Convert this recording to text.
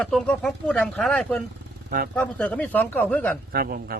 ตรงกับของปู่ดำขาไล่เพิ่น ครับ ความประเสริฐก็มี29คือกัน ครับผมครับ